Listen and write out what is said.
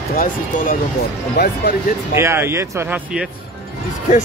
30 Dollar gewonnen. Und weißt du, was ich jetzt mache? Ja, jetzt, was hast du jetzt? Ich cash.